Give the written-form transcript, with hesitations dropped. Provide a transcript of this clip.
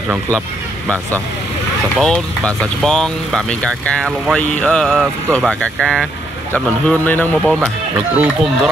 ក្នុងក្លឹបបាទសិស្សប្អូនបាទសិស្សច្បងបាទមានការការល្វីអឺសុំទោសបាទការការចាំមិនហឿននេះហ្នឹងបងប្អូនបាទលោកគ្រូភូមិ។